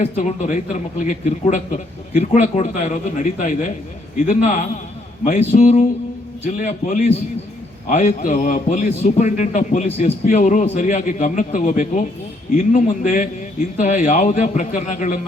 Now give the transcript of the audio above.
ತಗೊಂಡು ರೈತರ ಮಕ್ಕಳಿಗೆ ಕಿರುಕುಳ ಕೊಡ್ತಾ ಇರೋದು ನಡೀತಾ ಇದೆ. ಇದನ್ನ ಮೈಸೂರು ಜಿಲ್ಲೆಯ ಪೊಲೀಸ್ ಆಯುಕ್ತ, police superintendent of police, SP ಅವರು ಸರಿಯಾಗಿ ಗಮನಕ್ಕೆ ತಗೋಬೇಕು. ಇನ್ನು ಮುಂದೆ ಇಂತಹ ಯಾವುದೇ ಪ್ರಕರಣಗಳನ್ನ.